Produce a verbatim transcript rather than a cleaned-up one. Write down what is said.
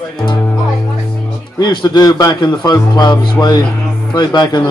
We used to do back in the folk clubs way, way back in the